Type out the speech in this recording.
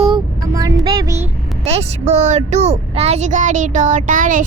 Come on baby, let's go to రాజుగారి తోట.